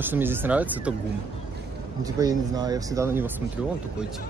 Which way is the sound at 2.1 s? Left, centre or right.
Centre.